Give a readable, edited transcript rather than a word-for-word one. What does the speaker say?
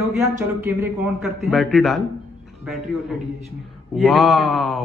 हो गया, चलो कैमरे को ऑन करते हैं। बैटरी डाल। बैटरी ऑलरेडी है इसमें। वाह।